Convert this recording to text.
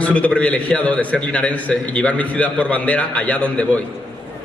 Absoluto privilegiado de ser linarense y llevar mi ciudad por bandera allá donde voy.